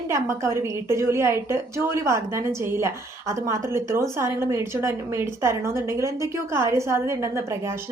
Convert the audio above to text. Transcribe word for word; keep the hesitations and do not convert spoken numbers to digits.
എന്റെ അമ്മക്ക് അവർ വീട്ടുജോലിയായിട്ട് ജോലി വാഗ്ദാനം ചെയ്യില്ല. അത് മാത്രമല്ല, ഇത്രയും സാധനങ്ങൾ മേടിച്ചുകൊണ്ട് മേടിച്ച് തരണമെന്നുണ്ടെങ്കിൽ എന്തൊക്കെയോ കാര്യസാധ്യത ഉണ്ടെന്ന് പ്രകാശ്.